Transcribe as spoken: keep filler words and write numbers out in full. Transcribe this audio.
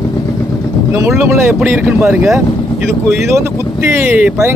இந்த முள்ளு முள்ள எப்படி இருக்குன்னு பாருங்க. இது இது வந்து குத்தி பயங்கர.